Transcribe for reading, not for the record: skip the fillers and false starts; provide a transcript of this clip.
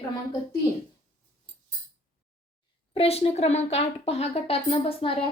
क्रमांक 3. प्रश्न क्रमांक 8 पहा. गटात न बसणाऱ्या.